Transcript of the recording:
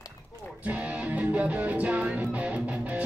Do you have the time?